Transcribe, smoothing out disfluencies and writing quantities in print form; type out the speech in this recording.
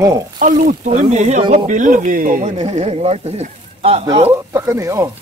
A lut tawh em hi a va bel ve. Tawh mai ni hei heng lai te hi. Bel tak a ni aw.